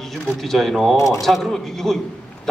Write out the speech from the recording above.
이준복 디자이너. 자, 그러면 이거.